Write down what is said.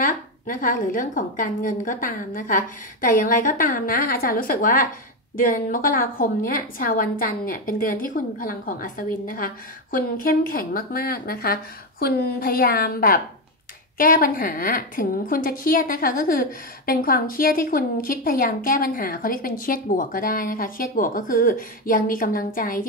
รักนะคะ หรือเรื่องของการเงินก็ตามนะคะ แต่อย่างไรก็ตามนะ อาจารย์รู้สึกว่าเดือนมกราคมเนี้ยชาววันจันทร์เนี่ยเป็นเดือนที่คุณพลังของอัศวินนะคะ คุณเข้มแข็งมากๆนะคะ คุณพยายามแบบ แก้ปัญหาถึงคุณจะเครียดนะคะ ก็คือเป็นความเครียดที่คุณคิดพยายามแก้ปัญหาเขาเรียกเป็นเครียดบวกก็ได้นะคะ เครียดบวกก็คือยังมีกำลังใจ